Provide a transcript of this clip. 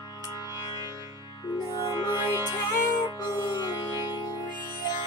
No more taboo. We